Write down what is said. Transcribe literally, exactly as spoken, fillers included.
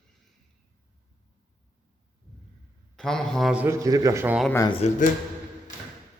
Tam hazır girib yaşamalı mənzildir.